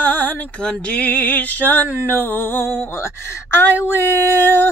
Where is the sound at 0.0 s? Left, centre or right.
Left.